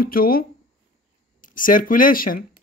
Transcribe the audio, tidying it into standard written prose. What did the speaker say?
To circulation.